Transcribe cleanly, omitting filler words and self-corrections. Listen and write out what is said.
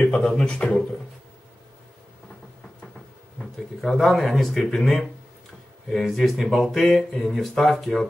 Под 1/4. Вот такие карданы, они скреплены. Здесь не болты и не вставки, а вот.